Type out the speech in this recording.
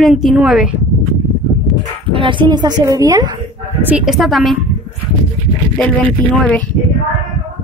29. A ver si en esta se ve bien. Sí, esta también. Del 29.